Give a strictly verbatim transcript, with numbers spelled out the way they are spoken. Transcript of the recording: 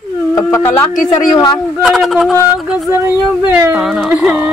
Pagpakalaki sa Rio ha. Kaya mawaga sa Rio, be.